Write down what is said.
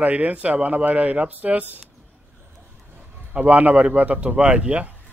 Baraire nse, abana baraire upstairs, abana baria batato bayia.